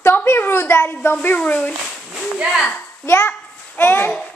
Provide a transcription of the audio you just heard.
Don't be rude, Daddy. Don't be rude. Yeah. Yeah. And.